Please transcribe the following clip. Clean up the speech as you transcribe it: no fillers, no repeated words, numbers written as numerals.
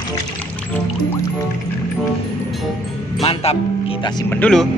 Mantap, kita simpen dulu.